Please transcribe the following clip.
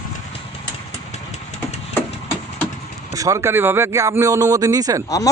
সরকারিভাবে কি আপনি অনুমতি নিয়েছেন?